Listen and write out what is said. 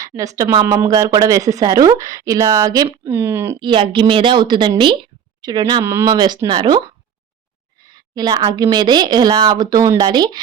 Next మా అమ్మమ్మ గారు కూడా వేసేసారు. ఇలాగే ఈ అగ్గి మీదే అవుతుందండి. చూడండి, అమ్మమ్మ వేస్తున్నారు. ఇలా అగ్గి మీదే ఇలా అవుతూ ఉండాలి.